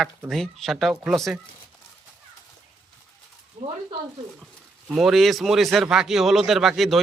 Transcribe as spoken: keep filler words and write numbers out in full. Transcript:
দেখি শার্টটাও খুলছে। মরিচ, মরিচের ফাঁকি, হলুদের ফাঁকি।